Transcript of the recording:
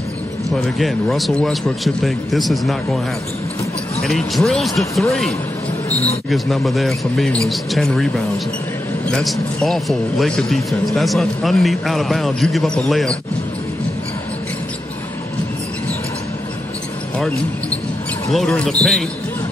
But again, Russell Westbrook should think this is not going to happen. And he drills the three. The biggest number there for me was 10 rebounds. That's awful Laker defense. That's unneat out of bounds. You give up a layup. Harden, floater in the paint.